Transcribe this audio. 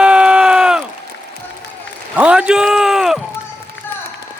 아주!